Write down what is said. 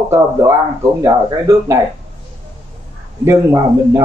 Cơm đồ ăn cũng nhờ cái nước này. Nhưng mà mình.